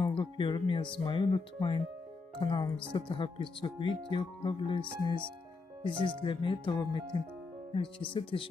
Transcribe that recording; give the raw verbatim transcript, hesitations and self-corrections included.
Olup yorum yazmayı unutmayın. Kanalımızda daha birçok video bulabilirsiniz. Bizi izlemeye devam edin. Herkese teşekkür.